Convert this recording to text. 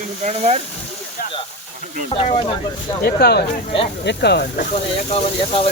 51, 51. 51.